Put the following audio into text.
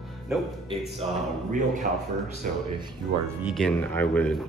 Nope, it's real cow fur. So if you are vegan, I would